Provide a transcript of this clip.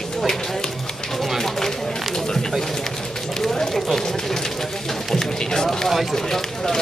はい。はい。どうぞ。いいですか。はい。